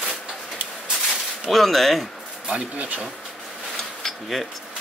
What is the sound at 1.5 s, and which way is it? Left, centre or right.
Speech, centre.